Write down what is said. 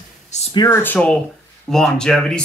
Spiritual longevity.